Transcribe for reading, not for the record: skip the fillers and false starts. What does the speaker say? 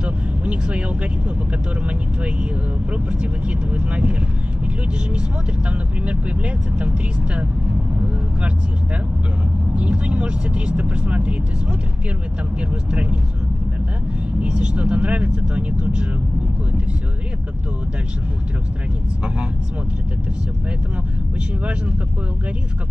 Что у них свои алгоритмы, по которым они твои property выкидывают наверх. Ведь люди же не смотрят, там, например, появляется там 300 квартир, да? Да. И никто не может все 300 просмотреть. То есть смотрят первую страницу, например, да? И если что-то нравится, то они тут же букают, и все. Редко кто дальше двух-трех страниц смотрит это все. Поэтому очень важен, какой алгоритм, в